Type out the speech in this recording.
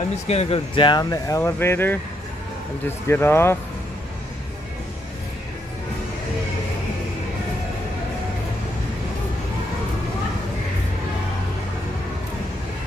I'm just gonna go down the elevator and just get off.